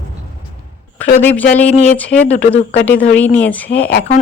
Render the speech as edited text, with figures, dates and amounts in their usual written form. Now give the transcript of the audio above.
প্রদীপ জ্বালিয়ে নিয়েছে, দুটো ধূপকাঠি ধরিয়ে নিয়েছে। এখন